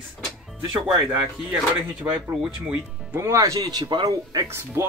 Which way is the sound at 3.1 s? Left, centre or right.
Right.